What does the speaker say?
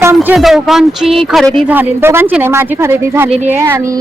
आमच्या दोघांची खरेदी झाली, दोघांची नाही, माझी खरेदी झालेली आहे आणि.